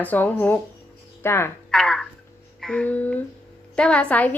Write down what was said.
526จ้า ค่ะ แต่ว่าสาย